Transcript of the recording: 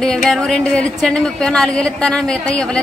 2000 ఇచ్చండి, 34,000 ఇస్తానని మిగతా ఇవ్వలేదు.